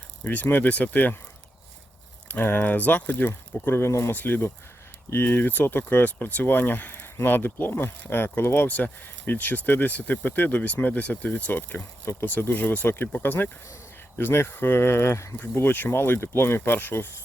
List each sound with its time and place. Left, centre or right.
0.3 s speech: left
2.2 s speech: left
15.4 s speech: left